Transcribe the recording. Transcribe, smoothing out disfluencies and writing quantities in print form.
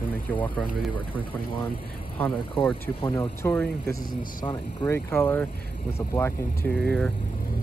Make your walk around video of our 2021 Honda Accord 2.0 Touring. This is in Sonic gray color with a black interior.